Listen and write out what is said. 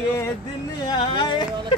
ये दिन आए।